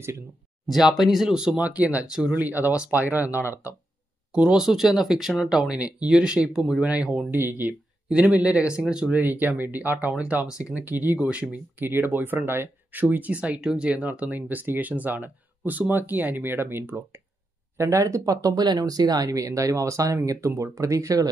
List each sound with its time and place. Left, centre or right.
0.7 s speech: centre; by 2.0 s right
2.0 s speech: centre
2.3 s speech: right
4.3 s speech: centre
7.2 s speech: right
8.1 s speech: centre
9.1 s speech: right
12.1 s speech: right
17.7 s speech: right
18.6 s speech: right